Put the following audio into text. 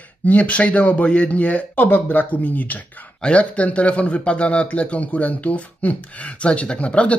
Nie przejdę obojętnie obok braku mini jacka. A jak ten telefon wypada na tle konkurentów? Słuchajcie, tak naprawdę